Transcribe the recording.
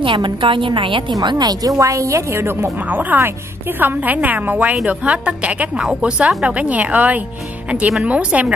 Nhà mình coi như này thì mỗi ngày chỉ quay giới thiệu được một mẫu thôi, chứ không thể nào mà quay được hết tất cả các mẫu của shop đâu cả nhà ơi. Anh chị mình muốn xem.